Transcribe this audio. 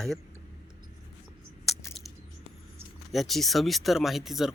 आहेत. याची सविस्तर माहिती जर.